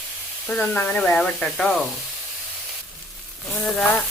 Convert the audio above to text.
അപ്പോൾ ഇതൊന്നങ്ങനെ വേവട്ടെ കേട്ടോ. അങ്ങനെ ഇതാ.